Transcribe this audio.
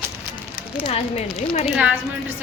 ఇది రాజమండ్రి మరి. రాజమండ్రి.